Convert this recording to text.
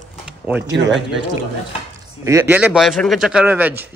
वो अच्छी है। वेज को दो, वेज। ये ले बॉयफ्रेंड के चक्कर में वेज।